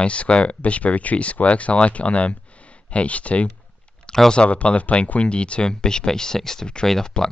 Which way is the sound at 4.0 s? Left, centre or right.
Centre.